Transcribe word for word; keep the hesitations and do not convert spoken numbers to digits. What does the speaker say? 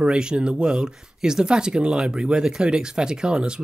In the world is the Vatican Library, where the Codex Vaticanus.